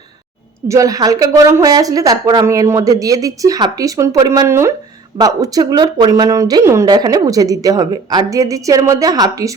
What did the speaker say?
জল হালকা গরম হয়ে আসলে তারপর আমি এর মধ্যে দিয়ে দিচ্ছি হাফ টিস্পুন পরিমাণ নুন, বা উচ্ছেগুলোর পরিমাণ অনুযায়ী নুনটা এখানে বুঝে দিতে হবে। আর দিয়ে দিচ্ছি এর মধ্যে হাফ।